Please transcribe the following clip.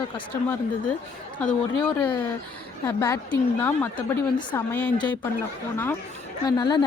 கஷ்டமாக இருந்தது. அது ஒரே ஒரு பேட் திங் தான். மற்றபடி வந்து செமையாக என்ஜாய் பண்ணலாம் போனால். நல்லா.